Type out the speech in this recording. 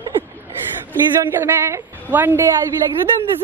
Please don't kill me. One day I'll be like, Rhythm, this